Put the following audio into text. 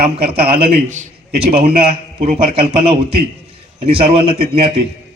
काम करता आलं नाही याची भाऊंना पूर्वपार कल्पना होती आणि सर्वांना ते ज्ञात आहे.